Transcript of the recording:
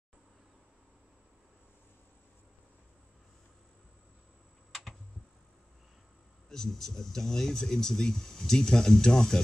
Pleasant dive into the deeper and darker.